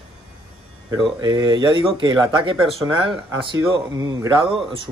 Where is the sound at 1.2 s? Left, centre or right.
Centre.